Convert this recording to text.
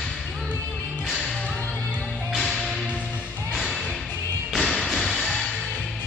You and me, we got the world in our hands.